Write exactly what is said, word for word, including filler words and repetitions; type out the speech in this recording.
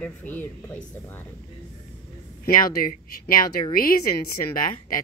For you to place the bottom. Now the now the reason, Simba, that.